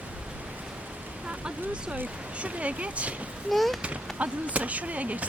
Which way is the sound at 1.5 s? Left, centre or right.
Right.